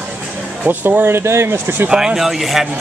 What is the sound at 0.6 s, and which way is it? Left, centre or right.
Speech, right.